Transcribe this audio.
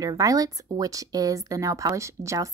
Violets, which is the nail polish gel.